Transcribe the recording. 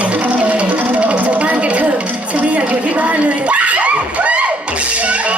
ออกจากบ้านกันเถอะฉันไม่อยากอยู่ที่บ้านเลย